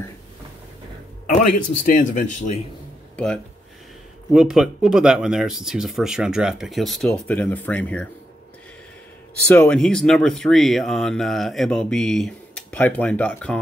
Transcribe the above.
I want to get some stands eventually, but we'll put that one there since he was a first round draft pick. He'll still fit in the frame here. So, and he's number 3 on MLBPipeline.com.